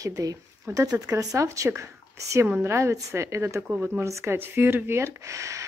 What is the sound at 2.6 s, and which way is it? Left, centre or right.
Speech, right.